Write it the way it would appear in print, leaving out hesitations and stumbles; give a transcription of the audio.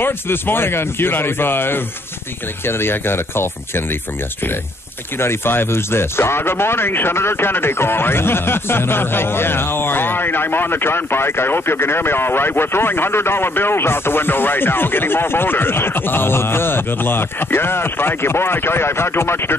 Sports this morning on Q95. Speaking of Kennedy, I got a call from Kennedy from yesterday. Q95, who's this? Good morning, Senator Kennedy calling. Senator, how are you? Yeah, how are you? Fine, I'm on the turnpike. I hope you can hear me all right. We're throwing $100 bills out the window right now, getting more voters. Oh, well, good. Good luck. Yes, thank you. Boy, I tell you, I've had too much to